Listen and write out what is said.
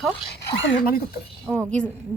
নামি করতে। ও।